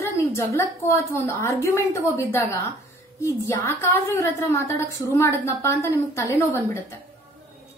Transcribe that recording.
ನೀವು ಜಗಳಕ್ಕೋ ಅಥವಾ ಒಂದು ಆರ್ಗ್ಯುಮೆಂಟ್ಗೋ ಬಿದ್ದಾಗ ಇದ್ ಯಾಕಾದ್ರೂ ಇವ್ರ ಹತ್ರ ಮಾತಾಡಕ್ ಶುರು ಮಾಡದ್ನಪ್ಪ ಅಂತ ನಿಮ್ಗೆ ತಲೆನೋವು ಬಂದ್ಬಿಡುತ್ತೆ.